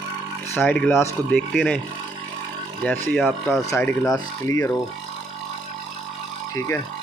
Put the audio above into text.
Side glass को देखते रहें, जैसे ही आपका side glass clear हो, ठीक है।